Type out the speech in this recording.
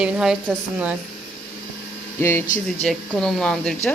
Evin haritasını çizecek, konumlandıracağız.